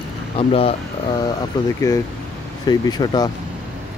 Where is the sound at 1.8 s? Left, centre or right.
Centre.